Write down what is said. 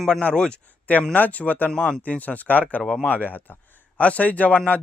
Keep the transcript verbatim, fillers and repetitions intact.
રોજ તેમના જ વતનમાં અંતિમ સંસ્કાર કરવામાં આવ્યા હતા. આ શહીદ જવાનના.